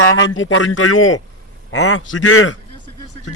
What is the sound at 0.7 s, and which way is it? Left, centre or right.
Speech, left.